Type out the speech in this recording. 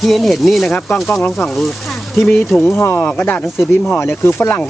ที่เห็นนี่นะครับกล้องลองส่องดูที่มีถุงห่อกระดาษหนังสือพิมพ์ห่อเนี่ยคือฝรั่ง